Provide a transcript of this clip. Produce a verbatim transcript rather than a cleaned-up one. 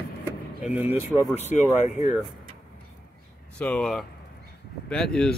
And then this rubber seal right here. So uh, that is.